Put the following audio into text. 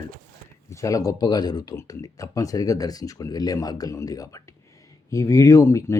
ఇది చాలా గొప్పగా జరుగుతూ ఉంటుంది. తప్పనిసరిగా దర్శించుకోండి, వెళ్ళే మార్గంలో ఉంది కాబట్టి. ఈ వీడియో మీకు.